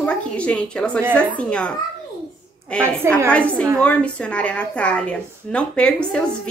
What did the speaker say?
Aqui, gente, ela só diz assim, ó. A paz do Senhor, missionária Natália. Não perca os seus